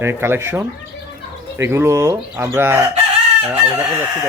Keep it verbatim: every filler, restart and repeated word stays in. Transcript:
Collection. এগুলো আমরা আলাদা করে রাখছি।